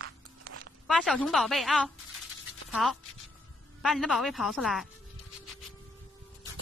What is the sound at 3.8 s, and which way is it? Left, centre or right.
A woman's voice, centre.